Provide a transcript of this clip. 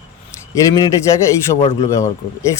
এলিমিনেটের জায়গায় এই সব ওয়ার্ডগুলো ব্যবহার করবে।